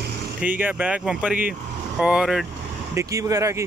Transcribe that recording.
ठीक है, back bumper की और डिक्की वगैरह की।